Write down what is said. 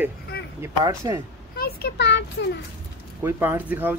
ये पार्ट्स हैं? हाँ, इसके पार्ट्स हैं ना। कोई पार्ट्स दिखाओ।